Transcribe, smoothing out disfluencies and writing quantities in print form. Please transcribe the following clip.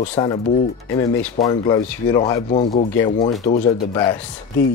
Sanabul MMA sparring gloves. If you don't have one, go get one. Those are the best. The